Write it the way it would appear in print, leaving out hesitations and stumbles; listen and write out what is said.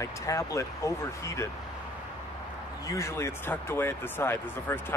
My tablet overheated. Usually it's tucked away at the side. This is the first time.